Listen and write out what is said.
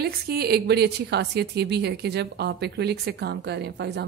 Acrylics की एक बड़ी अच्छी खासियत ये भी है कि जब आप एक्रिलिक से काम कर रहे हैं, फॉर एग्जांपल।